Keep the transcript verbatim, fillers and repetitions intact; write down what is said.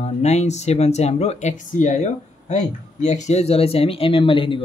Nine seven चाहिँ हाम्रो XC आयो है। यो एक्सी आयो, जसलाई चाहिँ हामी एमएममा लेख्ने।